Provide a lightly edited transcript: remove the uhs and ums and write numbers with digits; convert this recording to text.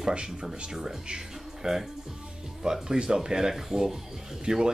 Question for Mr. Rich, okay? But please don't panic. If you're willing.